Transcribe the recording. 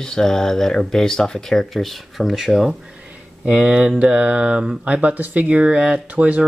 That are based off of characters from the show. And I bought this figure at Toys R.